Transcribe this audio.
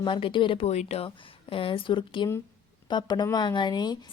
Market വരെ പോയിട്ടോ സുർക്കിയും പപ്പടം വാങ്ങാൻ.